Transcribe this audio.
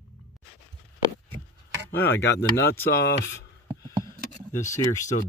Well, I got the nuts off. This here still